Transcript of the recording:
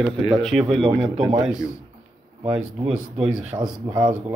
Tentativa, ele aumentou mais dois rasgos.